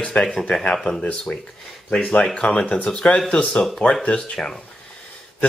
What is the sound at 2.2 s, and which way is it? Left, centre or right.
Speech, centre.